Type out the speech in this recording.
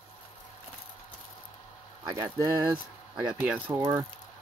I got this. I got PS4.